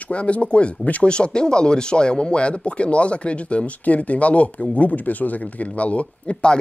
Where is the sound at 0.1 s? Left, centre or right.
Left.